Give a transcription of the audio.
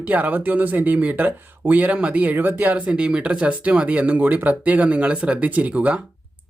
161 centimetre ഉയരം മതി, 76 centimetre chest മതി എന്നും കൂടി പ്രത്യേകം നിങ്ങൾ ശ്രദ്ധിച്ചിരിക്കുക.